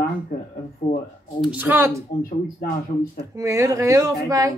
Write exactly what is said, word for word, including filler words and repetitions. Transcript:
Danken voor om, Schat. om, om zoiets daar zoiets te Kom je heel, heel even bij.